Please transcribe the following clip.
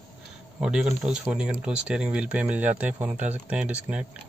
Audio controls, phone control steering wheel पे मिल जाते हैं, फ़ोन उठा सकते हैं, डिस्कनेक्ट।